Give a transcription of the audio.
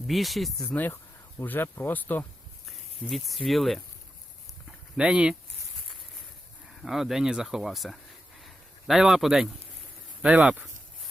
Більшість з них вже просто відцвіли. Дені. О, Дені заховався. Дай лапу, День. Дай лапу.